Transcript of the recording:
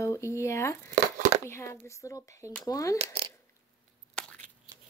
Yeah, we have this little pink one.